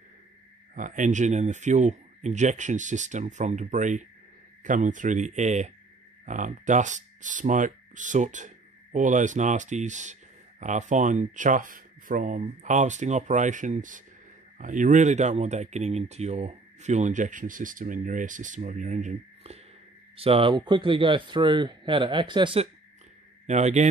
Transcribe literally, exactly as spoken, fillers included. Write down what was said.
uh, engine and the fuel injection system from debris coming through the air. Um, dust, smoke, soot, all those nasties, uh, fine chuff from harvesting operations. Uh, you really don't want that getting into your fuel injection system and your air system of your engine. So we'll quickly go through how to access it. Now again,